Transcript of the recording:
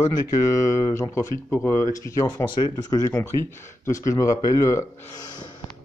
Et que j'en profite pour expliquer en français de ce que j'ai compris, de ce que je me rappelle.